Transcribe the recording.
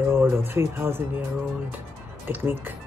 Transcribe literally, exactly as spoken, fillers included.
Old or three thousand year old technique.